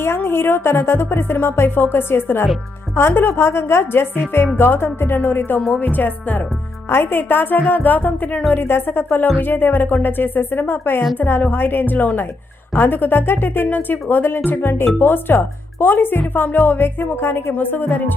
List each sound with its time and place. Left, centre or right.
0.0 s speech: left
8.6 s speech: left